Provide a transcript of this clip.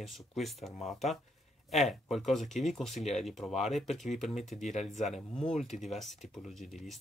Su questa armata. È qualcosa che vi consiglierei di provare perché vi permette di realizzare molte diverse tipologie di liste.